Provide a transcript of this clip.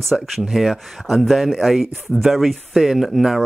section here, and then a very thin, narrow